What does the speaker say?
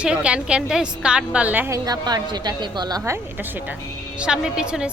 Can can skirt বা লেহেঙ্গা পাড় যেটাকে বলা হয়, এটা সেটা সামনে পিছনে।